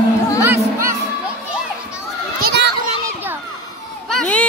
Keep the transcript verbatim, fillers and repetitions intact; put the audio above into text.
Pas, pas. Kailangan ko na medyo. Pas.